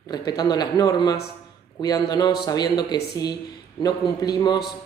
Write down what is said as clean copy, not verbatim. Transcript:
Respetando las normas, cuidándonos, sabiendo que si no cumplimos,